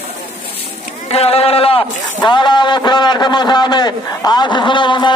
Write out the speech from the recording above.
బాలా ఉగ్ర నరసింహస్వామి ఆశీస్సులు.